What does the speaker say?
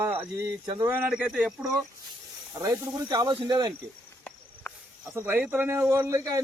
ఈ చంద్రబాబు నాయుడుకి అయితే ఎప్పుడు రైతుల గురించి ఆలోచన లేదు ఆయనకి. అసలు రైతులు అనే వాళ్ళకి ఆయన.